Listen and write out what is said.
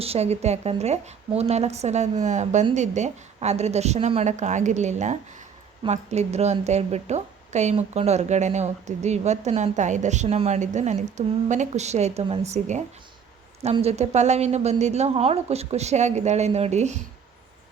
ಖುಷಿಯಾಗಿತ್ತು. ಯಾಕಂದರೆ 3-4 ಸಲ ಬಂದಿದ್ದೆ, ಆದರೆ ದರ್ಶನ ಮಾಡೋಕ್ಕಾಗಿರಲಿಲ್ಲ. ಮಕ್ಕಳಿದ್ರು ಅಂತ ಹೇಳ್ಬಿಟ್ಟು ಕೈ ಮುಕ್ಕೊಂಡು ಹೊರ್ಗಡೆನೇ ಹೋಗ್ತಿದ್ವಿ. ಇವತ್ತು ನಾನು ತಾಯಿ ದರ್ಶನ ಮಾಡಿದ್ದು ನನಗೆ ತುಂಬಾ ಖುಷಿಯಾಯಿತು ಮನಸ್ಸಿಗೆ. ನಮ್ಮ ಜೊತೆ ಪಲ್ಲವಿನೂ ಬಂದಿದ್ಲು, ಅವಳು ಖುಷಿ ಖುಷಿಯಾಗಿದ್ದಾಳೆ ನೋಡಿ.